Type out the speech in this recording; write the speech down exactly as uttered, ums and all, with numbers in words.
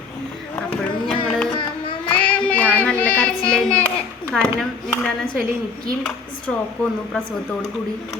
അപ്പോഴും ഞങ്ങൾ ഞാൻ നല്ല കരച്ചിലായിരുന്നു. കാരണം എന്താണെന്ന് വെച്ചാൽ എനിക്ക് സ്ട്രോക്ക് വന്നു പ്രസവത്തോടു കൂടി.